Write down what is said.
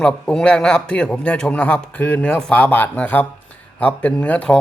สำหรับองค์แรกนะครับที่ผมจะชมนะครับ คือเนื้อฝาบาทนะครับ ครับเป็นเนื้อทอง